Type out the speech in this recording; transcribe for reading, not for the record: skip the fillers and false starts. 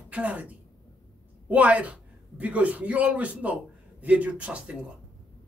Clarity. Why? Because you always know that you trust in God.